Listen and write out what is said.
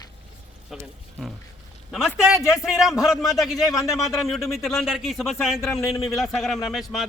Okay. నమస్తే, జై శ్రీరామ్, భరత్ మాతాకి జై, వందే మాతరం. యూట్యూబ్ మిత్రులందరికీ శుభ సాయంత్రం. నేను మీ విలాసాగరం రమేష్. మా.